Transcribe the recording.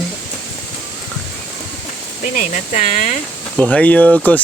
ไปไหนนะจ๊ะ おはよう。